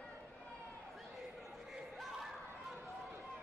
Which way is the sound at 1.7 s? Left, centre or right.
Centre.